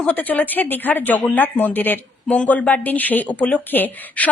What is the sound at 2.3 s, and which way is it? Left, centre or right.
A woman's voice, left.